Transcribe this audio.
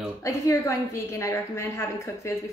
Like if you were going vegan, I'd recommend having cooked foods.